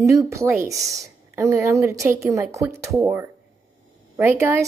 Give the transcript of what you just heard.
New place. I'm gonna take you my quick tour. Right, guys?